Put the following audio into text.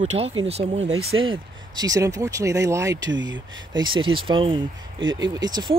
We're talking to someone, she said, unfortunately, they lied to you. They said his phone, it's a